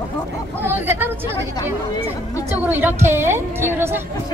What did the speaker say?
이제 따로 찍어드릴게요. 자, 이쪽으로 이렇게 기울여서.